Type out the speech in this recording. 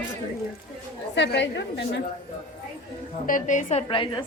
Surprise देऊन त्यांना. तर ते सरप्राईज.